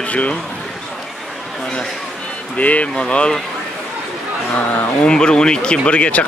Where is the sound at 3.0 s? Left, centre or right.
Centre.